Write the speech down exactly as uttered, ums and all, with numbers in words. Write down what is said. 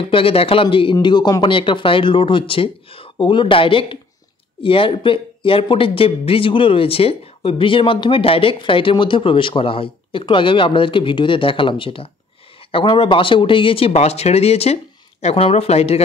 একটু আগে দেখালাম যে ইন্ডিগো কোম্পানি একটা ফ্লাইট লোড হচ্ছে, ওগুলো ডাইরেক্ট এয়ার এয়ারপোর্টের যে ব্রিজগুলো রয়েছে ওই ব্রিজের মাধ্যমে ডাইরেক্ট ফ্লাইটের মধ্যে প্রবেশ করা হয়। একটু আগে আমি আপনাদেরকে ভিডিওতে দেখালাম সেটা। এখন আমরা বাসে উঠে গিয়েছি, বাস ছেড়ে দিয়েছে, এখন আমরা ফ্লাইটের কাছে।